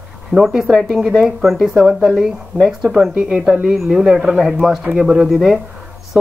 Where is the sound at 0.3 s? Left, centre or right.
Centre.